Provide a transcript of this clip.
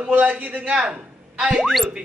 Ketemu lagi dengan Aidil.